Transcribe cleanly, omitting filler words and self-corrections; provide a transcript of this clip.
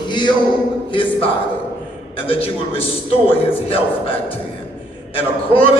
Heal his body and that you will restore his health back to him. And according